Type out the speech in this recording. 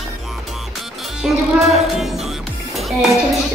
Şimdi bunu çalıştırıyoruz.